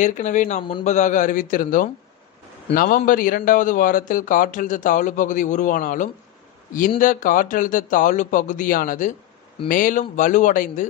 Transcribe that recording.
ஏற்கனவே நாம் முன்பதாக அறிவித்திருந்தோம், நவம்பர் இரண்டாவது வாரத்தில் காற்றழுத்த தாழ்வு பகுதி உருவானாலும் இந்த காற்றழுத்த தாழ்வு பகுதியானது மேலும் வலுவடைந்து.